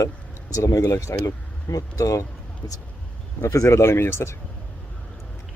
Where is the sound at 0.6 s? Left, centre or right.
Left.